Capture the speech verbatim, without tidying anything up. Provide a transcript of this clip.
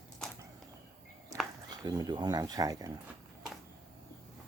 ขึ้นมาดูห้องน้ำชายกัน